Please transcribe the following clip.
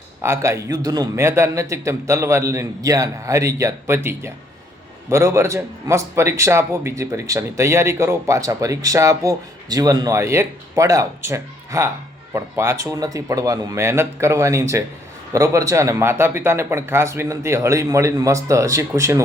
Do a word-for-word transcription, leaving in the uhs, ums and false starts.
આ કાંઈ યુદ્ધનું મેદાન નથી કે તમે તલવાર લઈને ગયા ને હારી ગયા, પતી ગયા. બરોબર છે? મસ્ત પરીક્ષા આપો, બીજી પરીક્ષાની તૈયારી કરો, પાછા પરીક્ષા આપો. જીવનનો આ એક પડાવ છે. હા, પણ પાછું નથી પડવાનું, મહેનત કરવાની છે. બરોબર છે? અને માતા પિતાને પણ ખાસ વિનંતી, હળી મળીને મસ્ત હસી ખુશીનું.